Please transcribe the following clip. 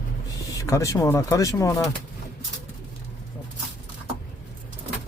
Şş, karışma ona, karışma ona.